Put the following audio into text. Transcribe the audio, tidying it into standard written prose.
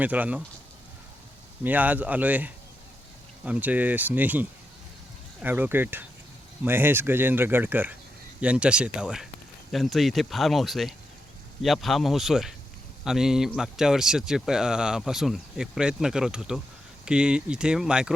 मित्रांनो, मी आज आलो आहे आमचे स्नेही ॲडव्होकेट महेश गजेंद्र गडकर यांच्या शेतावर. यांचं इथे फार्म हाऊस आहे. या फार्म हाऊसवर आम्ही मागच्या वर्षाचे पासून एक प्रयत्न करत होतो की इथे मायक्रो.